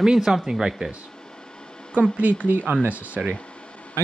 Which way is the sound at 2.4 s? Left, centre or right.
Right.